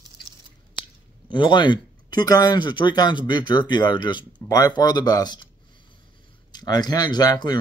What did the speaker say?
There's only two kinds or three kinds of beef jerky that are just by far the best. I can't exactly